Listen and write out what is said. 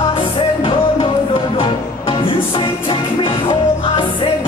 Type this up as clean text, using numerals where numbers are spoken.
I said no, no, no, no. You say take me home. I said.